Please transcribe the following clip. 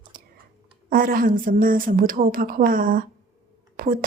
Arahaṃ sammāsambuddho bhagavā.